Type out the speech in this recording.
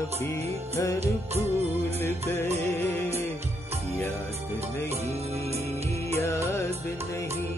भी घर भूल गए। याद नहीं, याद नहीं।